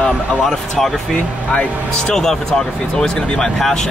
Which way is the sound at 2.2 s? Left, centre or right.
Centre.